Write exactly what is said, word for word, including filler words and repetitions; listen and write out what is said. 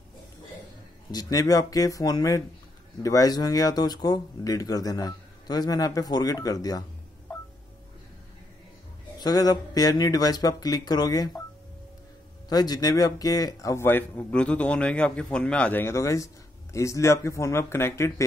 जितने भी आपके फ़ोन में डिवाइस होंगे या तो उसको डिलीट कर देना है। तो गाइस मैंने यहाँ पे फॉरगेट कर दिया। सो गाइस अब pair new device पे आप क्लिक करोगे तो जितने भी आपके अब wifi Bluetooth on होंगे आपके फ़ोन में आ जाएंगे। तो गाइस इसलिए आपके फ़ोन में आप कनेक्टेड।